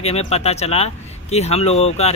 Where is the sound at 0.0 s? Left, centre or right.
Centre.